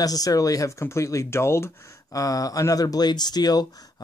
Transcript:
Necessarily have completely dulled another blade steel.